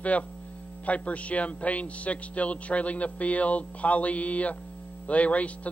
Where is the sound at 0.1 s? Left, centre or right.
Left.